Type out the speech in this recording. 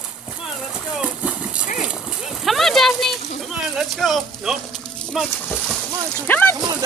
Come on, let's go. Hey, come on, Daphne. Come on, let's go. Nope. Come on. Come on. Come on. Come on.